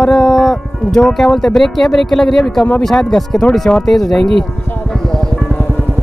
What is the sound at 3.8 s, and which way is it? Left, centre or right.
Speech, centre.